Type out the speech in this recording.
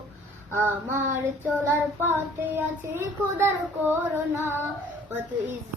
আমার চলার পথে আছে খোদার করোনা। কত।